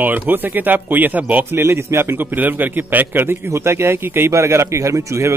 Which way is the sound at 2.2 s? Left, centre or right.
Right.